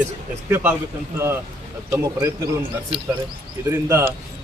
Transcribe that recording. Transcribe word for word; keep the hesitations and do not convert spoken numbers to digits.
Escape ಆಗಬೇಕಂತ ತಮ್ಮ ಪ್ರಯತ್ನಗಳನ್ನು ನಡೆಸಿರ್ತಾರೆ. ಇದರಿಂದ.